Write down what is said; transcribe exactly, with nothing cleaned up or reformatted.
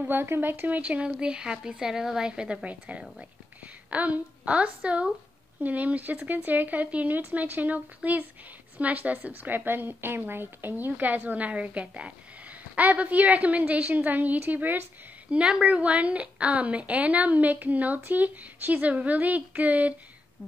Welcome back to my channel, The Happy Side of Life or The Bright Side of Life. Um, also, my name is Jessica Serica. If you're new to my channel, please smash that subscribe button and like, and you guys will not regret that. I have a few recommendations on YouTubers. Number one, um, Anna McNulty. She's a really good